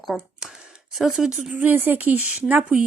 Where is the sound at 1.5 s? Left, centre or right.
Right.